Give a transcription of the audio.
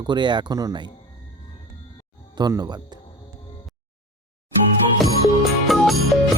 করে এখনও নাই। ধন্যবাদ।